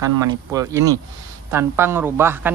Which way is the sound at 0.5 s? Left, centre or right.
Centre.